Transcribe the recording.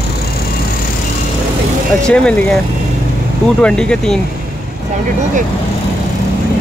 अच्छे मिल गए हैं 220 के 3। 72 के।